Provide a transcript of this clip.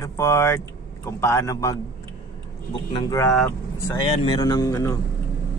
Airport, kung paano mag-book ng Grab. So ayan, meron ng ano.